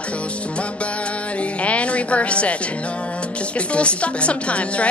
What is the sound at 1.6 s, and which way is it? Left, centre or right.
Speech, left.